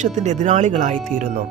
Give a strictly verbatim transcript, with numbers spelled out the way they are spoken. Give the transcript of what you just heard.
എതിരാളികളായി തീരുന്നു.